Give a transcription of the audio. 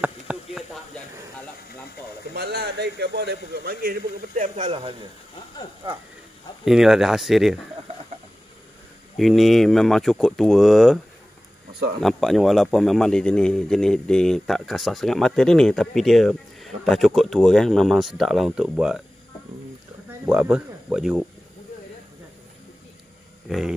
Itu kira tahap halap melampau lah. Semalam dari khabar dari pokok manggis ni pokok petai masalahnya. Inilah dia hasil dia. Ini memang cukup tua. Masak. Nampaknya walaupun memang dia jenis dia tak kasar sangat mata dia ni, tapi dia dah cukup tua kan, memang sedap lah untuk buat apa? Buat jeruk. Okay.